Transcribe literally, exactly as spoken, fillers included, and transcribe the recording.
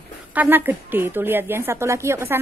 Karena gede tuh, lihat yang satu lagi yuk ke sana.